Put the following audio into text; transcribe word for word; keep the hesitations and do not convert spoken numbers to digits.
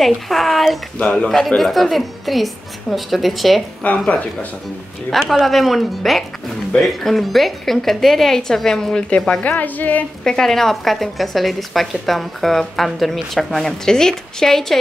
Ai Hulk, da, care e destul de trist, nu știu de ce. Da, îmi place că așa cum e. Acolo avem un bec. Un bec. Un bec în cădere. Aici avem multe bagaje pe care n-am apucat încă să le despachetăm, că am dormit și acum ne-am trezit. Și aici